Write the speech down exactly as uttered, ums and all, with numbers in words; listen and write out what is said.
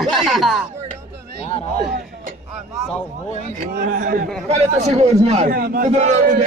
Aí. Caralho. Salvou, hein? quarenta segundos, mano. Tudo no nome.